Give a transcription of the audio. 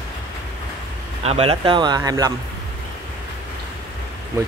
ABL 25.